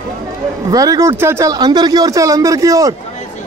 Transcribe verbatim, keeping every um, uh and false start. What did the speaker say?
Very good, चल चल अंदर की ओर, चल अंदर की ओर।